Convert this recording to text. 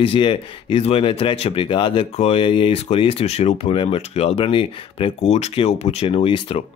Divizije izdvojena je treća brigada koja je, iskoristivši rupe u nemačkoj odbrani, preko Učke upućena u Istru.